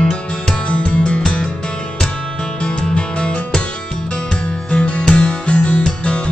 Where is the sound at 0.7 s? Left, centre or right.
Left.